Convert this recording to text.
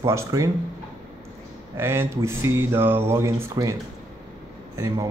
Splash screen, and we see the login screen. Any moment.